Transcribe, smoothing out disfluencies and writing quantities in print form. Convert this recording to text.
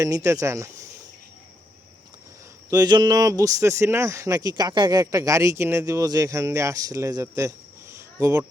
নিতে চায় না। তো এই জন্য বুঝতেছি না, নাকি কাকাকে একটা গাড়ি কিনে দিব যে এখান দিয়ে আসলে যাতে গোবর।